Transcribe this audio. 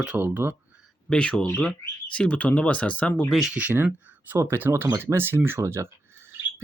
Oldu. 5 oldu. Sil butonuna basarsam bu 5 kişinin sohbetini otomatikman silmiş olacak.